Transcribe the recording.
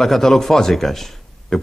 La katalog fazékes.